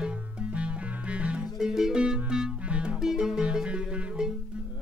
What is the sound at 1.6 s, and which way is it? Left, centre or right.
Music, centre.